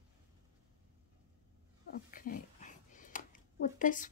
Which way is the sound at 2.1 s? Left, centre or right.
Left.